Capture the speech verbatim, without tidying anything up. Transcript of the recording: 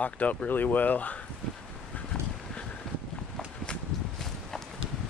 Locked up really well.